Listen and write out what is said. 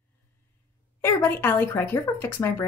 Hey everybody, Allie Craig here for Fix My Brand.